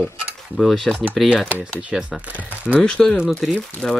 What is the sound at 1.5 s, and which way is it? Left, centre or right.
Speech, right.